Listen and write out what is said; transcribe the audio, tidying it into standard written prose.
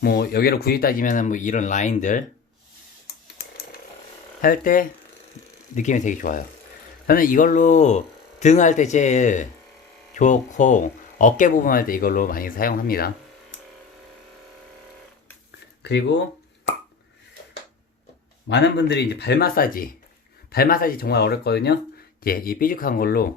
뭐 여기로 굳이 따지면은 뭐 이런 라인들 할 때 느낌이 되게 좋아요. 저는 이걸로 등 할 때 제일 좋고 어깨 부분 할 때 이걸로 많이 사용합니다. 그리고 많은 분들이 이제 발 마사지 정말 어렵거든요. 이제 이 삐죽한 걸로.